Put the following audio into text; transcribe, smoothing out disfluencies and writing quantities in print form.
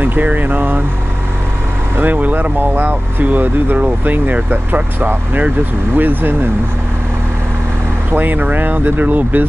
And carrying on. And then we let them all out to do their little thing there at that truck stop. And they're just whizzing and playing around, did their little business.